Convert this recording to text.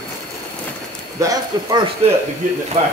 That's the first step to getting it back.